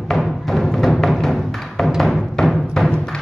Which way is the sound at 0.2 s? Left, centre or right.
Centre.